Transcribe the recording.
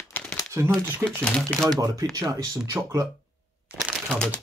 So no description, you have to go by the picture. It's some chocolate covered.